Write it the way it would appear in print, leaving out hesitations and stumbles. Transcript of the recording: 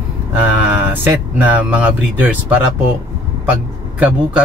set na mga breeders para po pagkabukas.